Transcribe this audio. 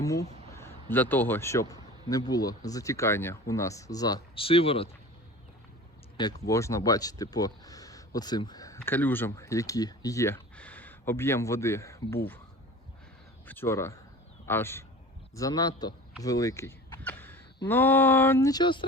Тому для того, щоб не було затікання у нас за шиворот, як можна бачити по оцим калюжам, які є, об'єм води був вчора аж занадто великий. Но нічого страшного.